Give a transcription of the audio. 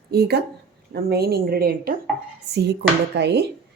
ಈಗ ನಮ್ಮ main ingredient ಸಿಹಿ ಕುಂಬಳಕಾಯಿ.